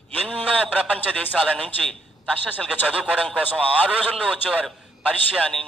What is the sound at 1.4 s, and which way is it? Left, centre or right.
A man's voice, left.